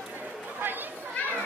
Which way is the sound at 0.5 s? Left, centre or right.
Right.